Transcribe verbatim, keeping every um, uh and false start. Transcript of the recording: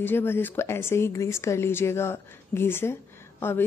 लीजिए, बस इसको ऐसे ही ग्रीस कर लीजिएगा घी से। और।